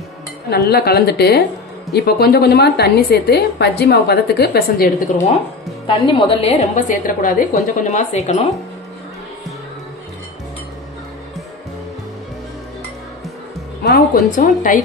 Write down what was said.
நல்லா கலந்துட்டு இப்போ கொஞ்சம் கொஞ்சமாக தண்ணி சேர்த்து பஜ்ஜி மாவு பதத்துக்கு பிசைஞ்சு எடுத்துக்கிடுவோம். தண்ணி முதல்ல ரொம்ப சேர்த்துடக்கூடாது, கொஞ்சம் கொஞ்சமாக சேர்க்கணும். மாவு கொஞ்சம் டைட்.